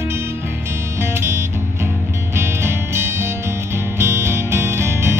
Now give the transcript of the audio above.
(no speech)